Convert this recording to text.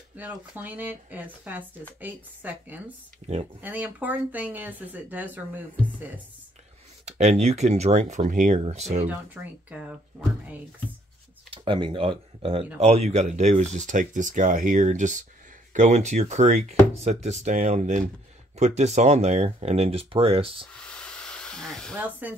It'll clean it as fast as 8 seconds. Yep. And the important thing is it does remove the cysts. And you can drink from here. So you don't drink worm eggs. I mean, all you got to do is just take this guy here and just go into your creek, set this down, and then put this on there, and then just press. All right. Well, since